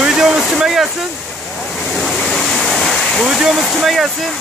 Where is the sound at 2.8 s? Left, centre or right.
Centre.